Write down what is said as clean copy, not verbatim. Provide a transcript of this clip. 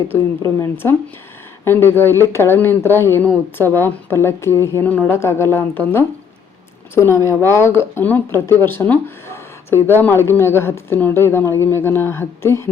ಆಯಿತು improvements. And ಈಗ ಇಲ್ಲಿ ಕೆಳಗೆ ನಿಂತ್ರ ಏನು ಉತ್ಸವ, ಪಲ್ಲಕ್ಕಿ ಏನು ನೋಡೋಕ್ಕಾಗಲ್ಲ ಅಂತಂದು. ಸೊ ನಾವು ಯಾವಾಗನು ಪ್ರತಿ ವರ್ಷವೂ ಸೊ ಇದ ಮಾಳ್ಗಿ ಮ್ಯಾಗ ಹತ್ತಿ ನೋಡ್ರಿ, ಇದ ಮಾಳ್ಗಿ ಮ್ಯಾಗನ ಹತ್ತಿ.